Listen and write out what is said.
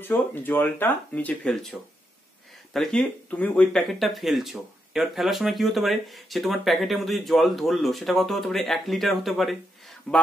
জলটা নিচে ফেলছো, তাহলে কি তুমি ওই প্যাকেটটা ফেলছো। এবার ফেলার সময় কি হতে পারে, সে তোমার প্যাকেটের মধ্যে যে জল ধরলো সেটা কত হতে পারে, 1 লিটার হতে পারে বা